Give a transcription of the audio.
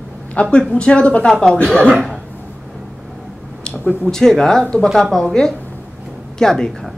अब कोई पूछेगा तो बता पाओगे क्या देखा, अब कोई पूछेगा तो बता पाओगे क्या देखा।